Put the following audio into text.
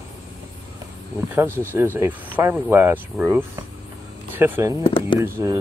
Because this is a fiberglass roof, Tiffin uses